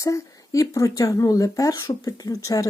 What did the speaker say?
І протягнули першу петлю через.